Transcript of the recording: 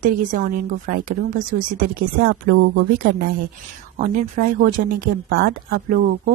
तरीके से ऑनियन को फ्राई करूँ, बस उसी तरीके से आप लोगों को भी करना है। ऑनियन फ्राई हो जाने के बाद आप लोगों को।